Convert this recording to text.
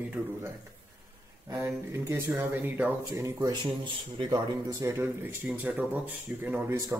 Me to do that. And in case you have any doubts, any questions regarding this Airtel Xstream set-top box, you can always come.